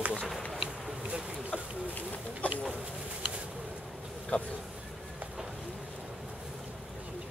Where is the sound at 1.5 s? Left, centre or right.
Left.